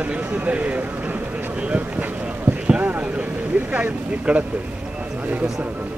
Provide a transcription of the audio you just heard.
ఇక్కడ.